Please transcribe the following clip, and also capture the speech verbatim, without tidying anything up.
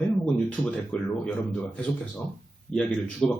혹은 유튜브 댓글로 여러분들과 계속해서 이야기를 주고받.